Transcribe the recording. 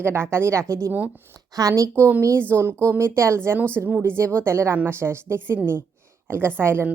ঢাকা দিয়ে রাখি দিমু। হানি কমি, জোল কমি, তেল যেন উচির মুড়ি যাব, তেলে রান্না শেষ। দেখছিন নি? এলগা চাইলেন।